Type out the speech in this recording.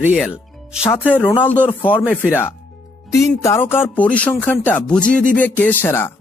Real, সাথে রোনালদোর ফর্মে ফেরা। তিন তারকার পরিসংখ্যানটা বুঝিয়ে দিবে কে সেরা।